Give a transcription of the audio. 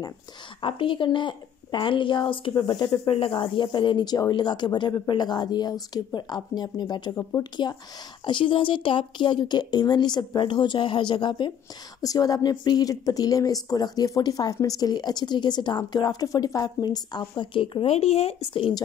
आपने ये करना है, पैन लिया, उसके ऊपर बटर पेपर लगा दिया, पहले नीचे ऑयल लगा के बटर पेपर लगा दिया, उसके ऊपर आपने अपने बैटर को पुट किया, अच्छी तरह से टैप किया क्योंकि इवनली स्प्रेड हो जाए हर जगह पे। उसके बाद आपने प्री हीटेड पतीले में इसको रख दिया 45 मिनट्स के लिए, अच्छे तरीके से ढाँप के, और आफ्टर 45 मिनट्स आपका केक रेडी है। इसको एंजॉय।